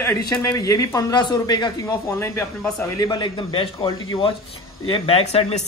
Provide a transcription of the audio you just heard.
Addition में भी ये भी 1500 रुपए का king of online पे अपने पास अवेलेबल है, एकदम बेस्ट क्वालिटी की वॉच। ये बैक साइड में।